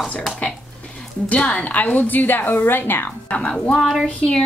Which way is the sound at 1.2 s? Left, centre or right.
Left.